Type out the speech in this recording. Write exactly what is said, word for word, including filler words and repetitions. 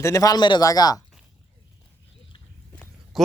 তিনি ফাল মেরে জাগা।